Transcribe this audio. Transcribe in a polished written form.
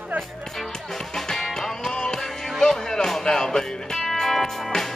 I'm gonna let you go ahead on now, baby.